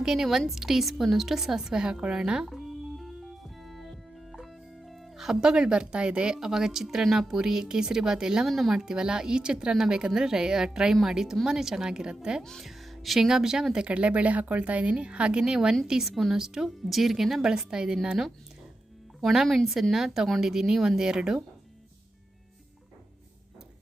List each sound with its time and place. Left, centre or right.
0.0 s a woman's voice: centre
2.5 s music: centre
6.8 s a woman's voice: centre
8.4 s speech: centre
8.7 s a woman's voice: centre
12.6 s music: centre
13.1 s a woman's voice: centre
13.7 s speech: right
16.0 s a woman's voice: centre
19.2 s a woman's voice: centre